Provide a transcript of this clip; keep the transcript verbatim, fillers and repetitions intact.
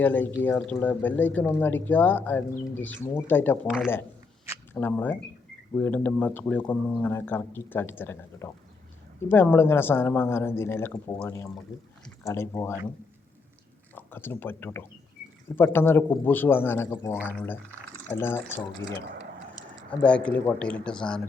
Like ചെയ്യുക, അടുത്തുള്ള bell icon ഒന്ന് അടിക്കുക. ആൻഡ് സ്മൂത്തായിട്ടാണ് പോണല്ലേ. നമ്മളെ വീടിന്റെ ഉമ്മറത്ത് കൂടിയൊക്കെ ഒന്ന് ഇങ്ങനെ കറക്കി കാട്ടിത്തരാം കേട്ടോ. ഇപ്പം നമ്മളിങ്ങനെ സാധനം വാങ്ങാനും എന്തിനേലൊക്കെ പോവുകയാണെങ്കിൽ നമുക്ക് കടയിൽ പോകാനും ഒക്കത്തിനും പറ്റും കേട്ടോ. പെട്ടെന്നൊരു കുബൂസ് വാങ്ങാനൊക്കെ പോകാനുള്ള എല്ലാ സൗകര്യമാണ്. ആ ബാക്കിൽ കൊട്ടയിലിട്ട് സാധനം.